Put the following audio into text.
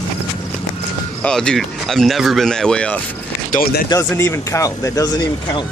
Oh, dude, I've never been that way off. Don't, that doesn't even count. That doesn't even count.